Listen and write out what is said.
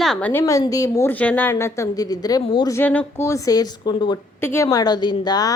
ಮನೆ ಮಂದಿ 3 ಜನ ಅಣ್ಣ ತಮ್ಮಂದಿರಿದ್ದರೆ 3 ಜನಕ್ಕೂ ಸೇರಿಸ್ಕೊಂಡು ಒಟ್ಟಿಗೆ ಮಾಡೋದ್ರಿಂದ.